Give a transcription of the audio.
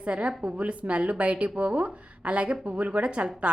సరే పువ్వులు స్మెల్ బయటికి పోవు, అలాగే పువ్వులు కూడా చాలా.